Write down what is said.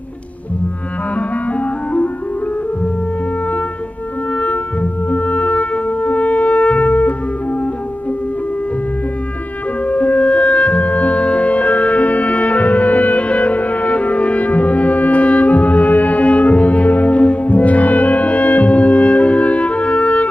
(no speech)